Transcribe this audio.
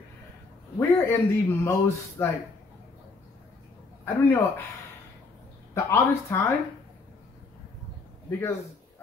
We're in the most, like, I don't know, the oddest time, because